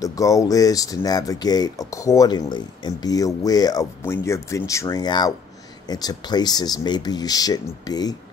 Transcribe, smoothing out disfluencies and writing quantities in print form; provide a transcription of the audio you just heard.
The goal is to navigate accordingly and be aware of when you're venturing out into places maybe you shouldn't be.